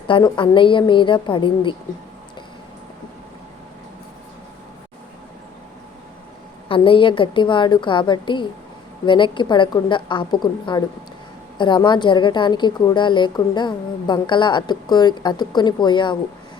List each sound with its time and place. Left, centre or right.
0.1 s a woman's voice: left
6.7 s a woman's voice: left